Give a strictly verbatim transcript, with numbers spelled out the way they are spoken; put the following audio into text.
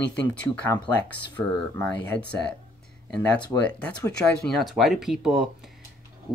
Anything too complex for my headset. And that's what that's what drives me nuts. Why do people...